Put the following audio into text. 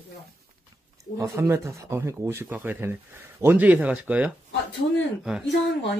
아, 3m, 그러니까 50 가까이 되네. 언제 이사 가실 거예요? 아, 저는 네. 이사하는 거.